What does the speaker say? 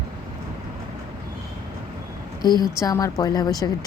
এই হচ্ছে আমার পয়লা বৈশাখের।